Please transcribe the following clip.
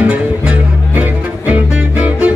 (no speech)